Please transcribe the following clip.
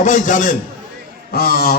সবাই জানেন।